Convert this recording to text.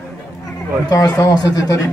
Tout en restant dans cet état.